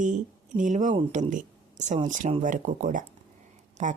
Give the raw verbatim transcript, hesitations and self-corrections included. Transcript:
నిల్వ ఉంటుంది సంవత్సరం వరకు కూడా.